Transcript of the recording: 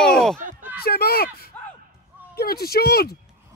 Set him up! Give it to Sean!